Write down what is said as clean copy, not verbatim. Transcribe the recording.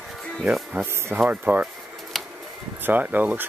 Yep, that's the hard part. It's all right though, looks